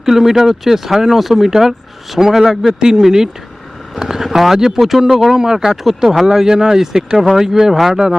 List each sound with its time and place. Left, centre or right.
0.0 s speech: centre
7.7 s a man's voice: centre